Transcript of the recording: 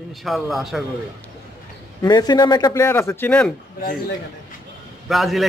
ইনশাআল্লাহ, আশা করি। মেসি নামে একটা প্লেয়ার আছে, চিনেন? ব্রাজিলে।